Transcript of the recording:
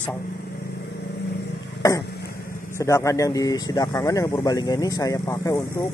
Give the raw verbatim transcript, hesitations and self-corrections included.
Sedangkan yang di Sidakangen yang Purbalingga ini saya pakai untuk